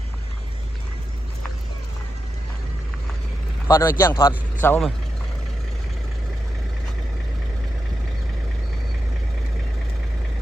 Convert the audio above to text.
ถอดไปเกี้ยงถอดเสามา